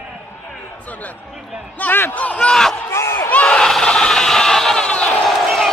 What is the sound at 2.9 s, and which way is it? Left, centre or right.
Crowd, left.